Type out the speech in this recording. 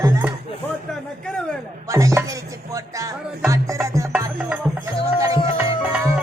போட்டா நக்கற வேலை. வலையை விரிச்சு போட்டா மாட்டுறது மாட்டும், எதுவும் கிடைக்கல.